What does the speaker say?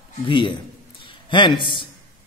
VA. Hence,